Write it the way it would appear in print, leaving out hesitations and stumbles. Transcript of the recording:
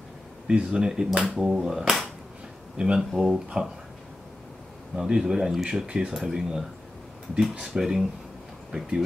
This is only an 8-month-old pup. Now this is a very unusual case of having a deep spreading bacterial.